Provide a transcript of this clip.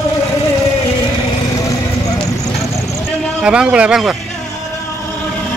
ବାଁକୁ ପଳା, ବାଁକୁ।